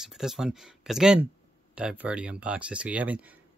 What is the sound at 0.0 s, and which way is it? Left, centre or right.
Speech, centre.